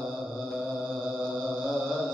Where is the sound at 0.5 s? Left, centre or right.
Centre.